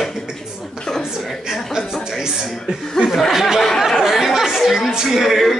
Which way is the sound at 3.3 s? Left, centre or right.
Centre.